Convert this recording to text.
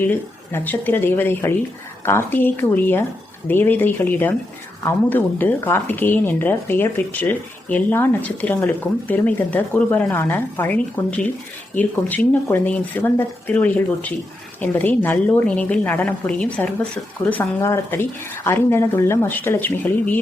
7 நட்சத்திர தேவதைகளில் கார்த்திகைக்கு உரிய தேவதைகளிடம் அமுது உண்டு கார்த்திகேயன் என்ற பெயர் பெற்று எல்லா நட்சத்திரங்களுக்கும் பெருமை தந்த குருபரனான பழனி குன்றில் இருக்கும் சின்ன குழந்தையின் சிவந்த திருவடிகள் போற்றி என்பதை நல்லோர் நினைவில் நடனம் புரியும் சர்வ குரு சங்காரத்தடி அறிந்தனதுள்ளம் அஷ்டலட்சுமிகளில்.